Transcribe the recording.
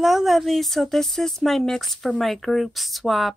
Hello lovelies, so this is my mix for my group swap.